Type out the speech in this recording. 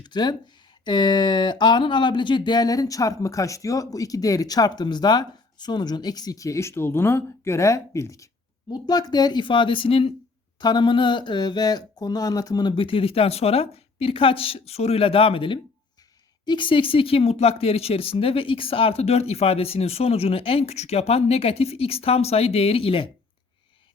Çıktı. A'nın alabileceği değerlerin çarpımı kaç diyor. Bu iki değeri çarptığımızda sonucun eksi 2'ye eşit olduğunu görebildik. Mutlak değer ifadesinin tanımını ve konu anlatımını bitirdikten sonra birkaç soruyla devam edelim. X eksi 2 mutlak değer içerisinde ve x artı 4 ifadesinin sonucunu en küçük yapan negatif x tam sayı değeri ile.